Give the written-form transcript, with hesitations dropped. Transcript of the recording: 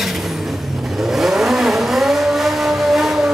(no speech)